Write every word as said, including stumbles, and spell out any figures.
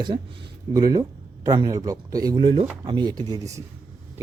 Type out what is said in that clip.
আছে, এগুলো হলো টার্মিনাল ব্লক। তো এগুলো হলো আমি এটি দিয়ে দিছি।